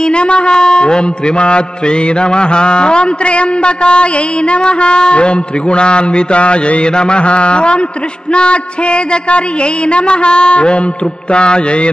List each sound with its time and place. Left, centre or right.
0.0 s mantra: left